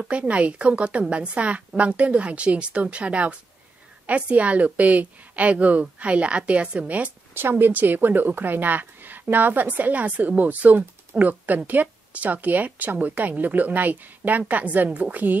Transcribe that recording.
Rocket này không có tầm bắn xa bằng tên lửa hành trình Storm Shadow, SCALP, EG hay là ATACMS trong biên chế quân đội Ukraine. Nó vẫn sẽ là sự bổ sung được cần thiết cho Kiev trong bối cảnh lực lượng này đang cạn dần vũ khí.